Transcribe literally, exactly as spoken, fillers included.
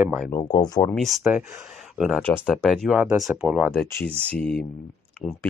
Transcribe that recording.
mai nonconformiste. În această perioadă se pot lua decizii un pic.